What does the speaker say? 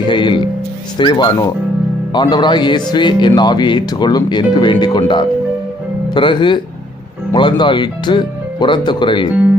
ஸ்தேவானோ, ஆண்டவராய் இயேசுவே, என் ஆவியை ஏற்றுக்கொள்ளும் என்று வேண்டிக் கொண்டார். பிறகு முழந்தாளிட்டு உரத்த குரலில்,